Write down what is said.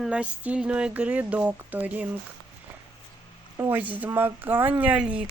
Настільної гри Докторінг. Ось змагання.